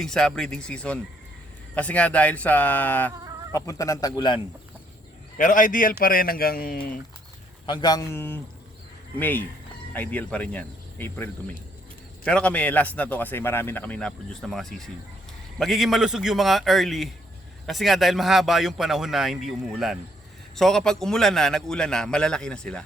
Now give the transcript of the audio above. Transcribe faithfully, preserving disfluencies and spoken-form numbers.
Sa breeding season. Kasi nga dahil sa papunta ng tag-ulan. Pero ideal pa rin hanggang hanggang May. Ideal pa rin yan. April to May. Pero kami, last na to kasi marami na kami na-produce ng mga sisiw. Magiging malusog yung mga early kasi nga dahil mahaba yung panahon na hindi umuulan. So kapag umulan na, nag-ulan na, malalaki na sila.